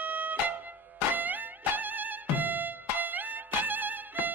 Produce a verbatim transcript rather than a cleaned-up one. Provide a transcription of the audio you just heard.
(no speech)